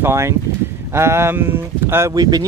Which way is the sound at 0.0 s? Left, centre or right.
Right.